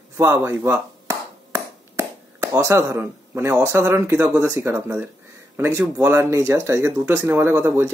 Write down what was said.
বাহ ভাই বাহ, অসাধারণ, মানে অসাধারণ কৃতজ্ঞতা স্বীকার আপনাদের, মানে কিছু বলার নেই। জাস্ট আজকে দুটো সিনেমা হলের কথা বলছি।